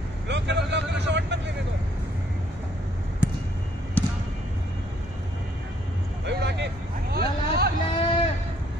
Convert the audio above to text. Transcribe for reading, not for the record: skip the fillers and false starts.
Block करो, block करो, shot मत लेने दो। भाई उड़ा के।